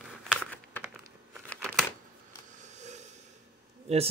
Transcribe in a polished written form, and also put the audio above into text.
This